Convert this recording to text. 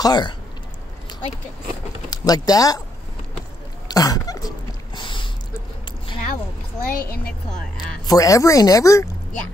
Car? Like this. Like that? And I will play in the car. Forever and ever? Yeah.